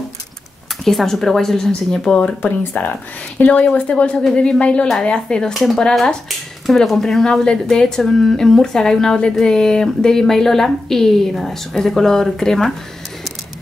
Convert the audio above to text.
Que están súper guays, os los enseñé por Instagram. Y luego llevo este bolso que es de Bimba y Lola de hace 2 temporadas, que me lo compré en un outlet, de hecho en Murcia, que hay un outlet de Bimba y Lola. Y nada, eso, es de color crema.